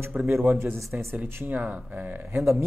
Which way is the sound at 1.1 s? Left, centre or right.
Right.